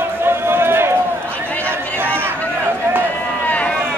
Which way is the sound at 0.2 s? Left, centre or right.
Right.